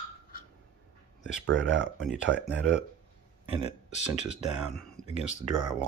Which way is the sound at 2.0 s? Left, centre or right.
Centre.